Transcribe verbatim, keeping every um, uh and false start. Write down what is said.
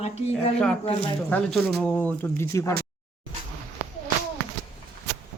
একশো আটত্রিশ। তাহলে চলুন, ও তো দিতে পারবে।